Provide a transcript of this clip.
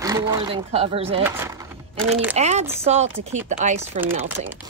More than covers it. And then you add salt to keep the ice from melting.